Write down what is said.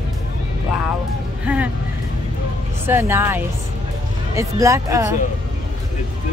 Wow. So nice. It's black.